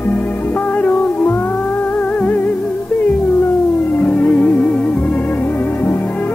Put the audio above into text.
I don't mind being lonely.